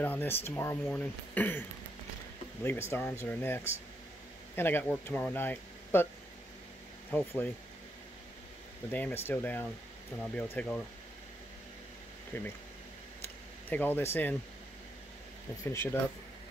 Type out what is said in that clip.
On this tomorrow morning. I believe it's the arms that are next. And I got work tomorrow night, but hopefully the dam is still down and I'll be able to take all this in and finish it up.